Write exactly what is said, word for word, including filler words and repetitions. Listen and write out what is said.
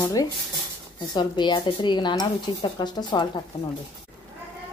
ನೋಡ್ರಿ, ಒಂದು ಸ್ವಲ್ಪ ಬೇಯಾತೈತ್ರಿ. ಈಗ ನಾನು ರುಚಿಗೆ ತಕ್ಕಷ್ಟು ಸಾಲ್ಟ್ ಹಾಕ್ತೇನೆ ನೋಡ್ರಿ.